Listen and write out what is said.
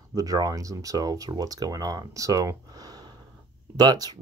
the drawings themselves or what's going on. So that's